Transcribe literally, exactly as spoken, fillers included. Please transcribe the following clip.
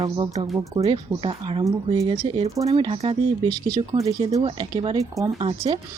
টকবক টকবক করে ফোটা আরম্ভ হয়ে গেছে। এরপর আমি ঢাকা দিয়ে বেশ কিছুক্ষণ রেখে দেবো একেবারে কম আঁচে।